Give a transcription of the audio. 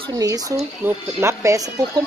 Nisso, na peça por completo.